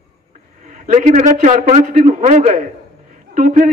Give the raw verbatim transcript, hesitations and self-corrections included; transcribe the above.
लेकिन अगर चार पांच दिन हो गए तो फिर।